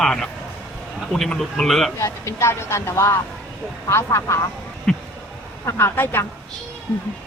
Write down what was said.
อาดอ่ะ พวกนี้มันเลอะ อาจจะเป็นเจ้าเดียวกันแต่ว่า สาขา สาขาใกล้จัง